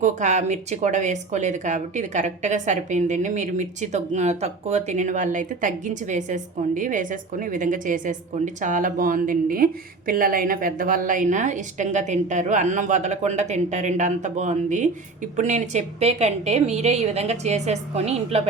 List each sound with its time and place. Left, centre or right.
0.0 s a woman's voice: right